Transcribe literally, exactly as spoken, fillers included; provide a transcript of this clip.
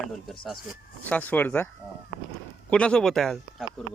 भांडवलकर, सासवड. सासवडचा. हा. कोणासोबत आहे आज? ठाकूर.